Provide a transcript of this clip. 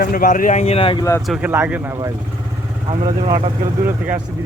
আপনি বাড়ির আঙ্গিনা এগুলা চোখে লাগে না ভাই। আমরা যেমন হঠাৎ করে দূরে থেকে আসছি।